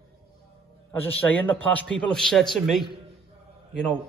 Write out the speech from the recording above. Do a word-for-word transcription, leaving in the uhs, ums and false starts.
As I say, in the past, people have said to me, you know,